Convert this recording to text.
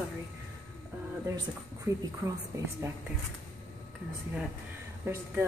Sorry. There's a creepy crawl space back there. Can you see that? There's the